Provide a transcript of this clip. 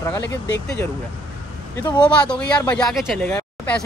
रखा, लेकिन देखते जरूर है। ये तो वो बात हो गई यार, बजा के चले गए पैसे।